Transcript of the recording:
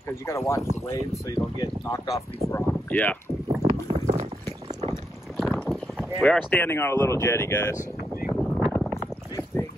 Because you got to watch the waves so you don't get knocked off these rocks. Yeah. We are standing on a little jetty, guys. Big thing.